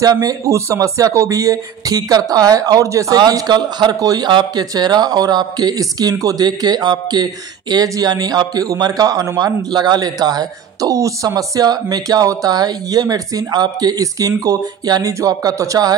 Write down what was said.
में उस समस्या को भी ये ठीक करता है। और जैसे आजकल हर कोई आपके चेहरा और आपके स्किन को देख के आपके एज यानी आपके उम्र का अनुमान लगा लेता है, तो उस समस्या में क्या होता है, ये मेडिसिन आपके स्किन को यानी जो आपका त्वचा है।